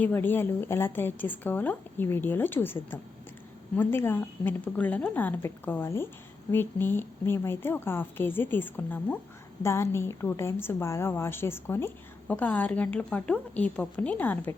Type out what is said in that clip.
ఈ వడియాలు ఎలా తయారు చేసుకోవాలో ఈ వీడియోలో చూసేద్దాం. ముందుగా మినపగుళ్ళను నానబెట్టుకోవాలి. వీటిని మేమైతే ఒక హాఫ్ కేజీ తీసుకున్నాము. దాన్ని 2 టైమ్స్ బాగా వాష్ చేసుకొని ఒక 6 గంటల పాటు ఈ పప్పుని నానబెట్టుకోవాలి.